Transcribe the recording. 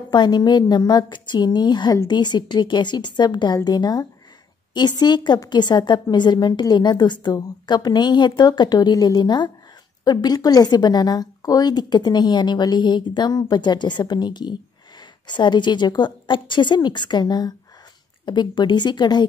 पानी में नमक, चीनी, हल्दी, सिट्रिक एसिड सब डाल देना। इसी कप के साथ आप मेजरमेंट लेना दोस्तों, कप नहीं है तो कटोरी ले लेना और बिल्कुल ऐसे बनाना, कोई दिक्कत नहीं आने वाली है, एकदम बाजार जैसा बनेगी। सारी चीज़ों को अच्छे से मिक्स करना। अब एक बड़ी सी कढ़ाई।